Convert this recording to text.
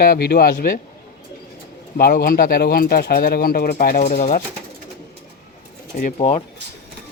Video আসবে। 12 ঘন্টা, 13 ঘন্টা, 13.5 ঘন্টা করে পায়রা ওড়ে দাদার। এই যে পর।